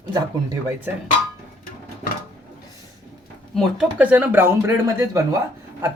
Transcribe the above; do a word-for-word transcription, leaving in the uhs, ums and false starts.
झाकून ठेवायचं आहे. मोस्ट ऑफ कसं ना, ब्राऊन ब्रेडमध्येच बनवा.